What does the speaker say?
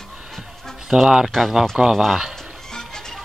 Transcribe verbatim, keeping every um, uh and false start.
Stolarka z Wałkowa.